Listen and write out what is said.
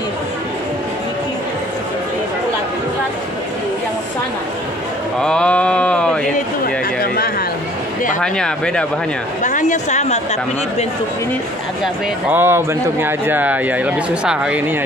Bikin seperti bulat-bulat seperti yang sana. Oh, begini itu agak mahal. Dia bahannya beda bahannya. Bahannya sama, tapi di bentuk ini agak beda. Oh, bentuknya aja ya, lebih susah ininya.